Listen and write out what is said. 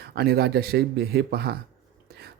आणि राजा शैब्य, हे पहा.